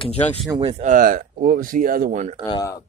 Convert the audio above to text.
Conjunction with, what was the other one?